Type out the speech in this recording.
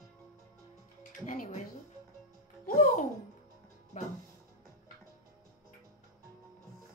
Anyways. Whoa! Bro.